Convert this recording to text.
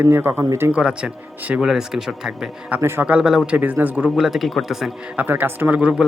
নিয়ে কখন মিটিং করাচ্ছেন সেগুলোর স্ক্রিনশট থাকবে। আপনি সকালবেলা উঠে বিজনেস গ্রুপগুলোতে কী করতেছেন, আপনার কাস্টমার গ্রুপগুলো।